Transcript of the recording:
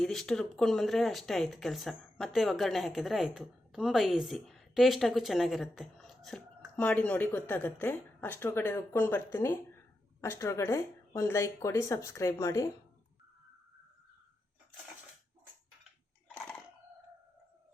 ಇದಿಷ್ಟು ರುಬ್ಕೊಂಡು ಬಂದರೆ ಅಷ್ಟೇ ಆಯಿತು ಕೆಲಸ. ಮತ್ತೆ ಒಗ್ಗರಣೆ ಹಾಕಿದರೆ ಆಯಿತು. ತುಂಬ ಈಸಿ, ಟೇಸ್ಟಾಗೂ ಚೆನ್ನಾಗಿರುತ್ತೆ. ಸ್ವಲ್ಪ ಮಾಡಿ ನೋಡಿ, ಗೊತ್ತಾಗುತ್ತೆ. ಅಷ್ಟರೊಳಗಡೆ ರುಬ್ಕೊಂಡು ಬರ್ತೀನಿ. ಅಷ್ಟರೊಳಗಡೆ ಒಂದು ಲೈಕ್ ಕೊಡಿ, ಸಬ್ಸ್ಕ್ರೈಬ್ ಮಾಡಿ.